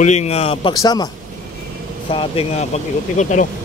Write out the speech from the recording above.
Muling pagsama sa ating pag-ikot-ikot, ano.